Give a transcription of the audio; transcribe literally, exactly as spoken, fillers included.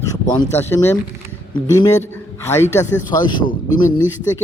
একশো পঞ্চাশ এমএম। বিমের হাইট আছে ছয়শো, বিমের নিচ থেকে।